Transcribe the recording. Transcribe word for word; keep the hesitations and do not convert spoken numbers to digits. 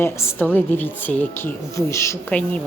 Столи, дивіться, які вишукані.